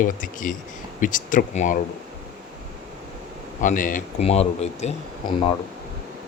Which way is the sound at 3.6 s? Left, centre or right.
Left.